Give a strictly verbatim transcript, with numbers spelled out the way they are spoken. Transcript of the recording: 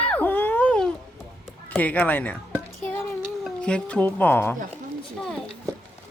ว้าวเค้กอะไรเนี่ย เค้กอะไรไม่รู้ เค้กทุบหรอ ใช่